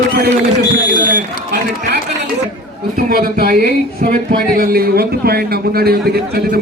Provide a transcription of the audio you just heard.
ಪಡೆಯುವಲ್ಲಿ ಯಶಸ್ವಿಯಾಗಿದ್ದಾರೆ. ಆದ್ರೆ ಟ್ಯಾಕಲ್ ಅಲ್ಲಿ ಉತ್ತಮವಾದಂತಹ 8-7 ಪಾಯಿಂಟ್ಗಳಲ್ಲಿ 1 ಪಾಯಿಂಟ್ ನ ಮುನ್ನಡೆಯೊಂದಿಗೆ ಸದ್ಯದ.